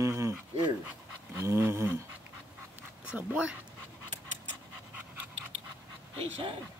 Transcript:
Here. What's up, boy? Hey, Shane.